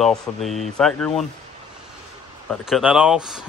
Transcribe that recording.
Off of the factory one. About to cut that off.